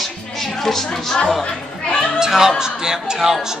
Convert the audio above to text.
She puts these towels, damp towels.